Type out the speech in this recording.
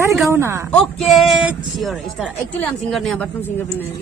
अरे गाओ ना। Okay, sure. इस तरह एक्चुअली हम सिंगर नहीं हैं, बट तुम सिंगर भी नहीं।